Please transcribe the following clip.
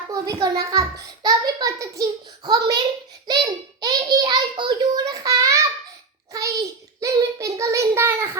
ตัวไปก่อนนะครับ แล้วพี่ปอจะทิ้งคอมเมนต์เล่น AEIOU นะครับ ใครเล่นไม่เป็นก็เล่นได้นะคะ